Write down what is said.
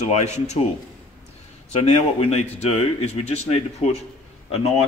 Installation tool. So now what we need to do is we just need to put a nice